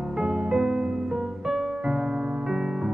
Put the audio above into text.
(no speech)